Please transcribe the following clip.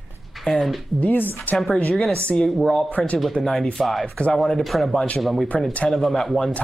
And these temporaries you're going to see were all printed with the 95 because I wanted to print a bunch of them. We printed 10 of them at one time.